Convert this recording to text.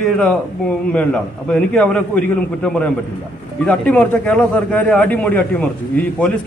മേളിലാണ്. അപ്പോൾ എനിക്ക് അവരെ ഒരിക്കലും കുറ്റം പറയാൻ പറ്റില്ല. ഇത് അട്ടിമറിച്ച കേരള സർക്കാർ അടിമുടി അട്ടിമറിച്ചു. ഈ പോലീസ്.